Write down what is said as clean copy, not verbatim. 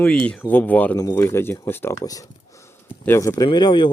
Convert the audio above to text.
Ну і в обвареному вигляді, ось так ось. Я вже приміряв його.